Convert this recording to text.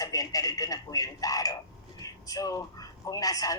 Sabihin, pero ito na po yung tarot. So, kung nasaan